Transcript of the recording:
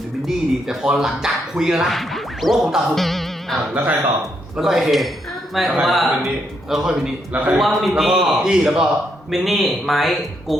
หรือมินนี่ดี แต่พอหลังจากคุยกันนะผมว่าผมต่ำสุด อ่ะแล้วใครตอบ แล้วก็ไอเค ไม่ แล้วใคร กูว่า มินนี่ แล้วก็ค่อยมินนี่ แล้วใคร กูว่ามิน แล้วก็ นี่ พี่แล้วก็ มินนี่ไม้กู